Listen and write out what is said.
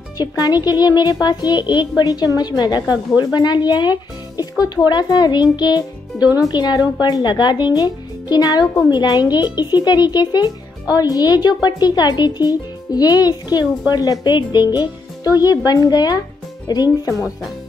चिपकाने के लिए मेरे पास ये 1 बड़ी चम्मच मैदा का घोल बना लिया है। इसको थोड़ा सा रिंग के दोनों किनारों पर लगा देंगे, किनारों को मिलाएंगे इसी तरीके से, और ये जो पट्टी काटी थी ये इसके ऊपर लपेट देंगे तो ये बन गया रिंग समोसा।